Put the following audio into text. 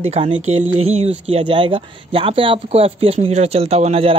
दिखाने के लिए ही यूज़ किया जाएगा। यहाँ पे आपको FPS metre चलता हुआ नजर।